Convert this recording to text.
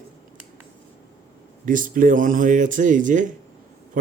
Display on হয়ে গেছে, এই যে।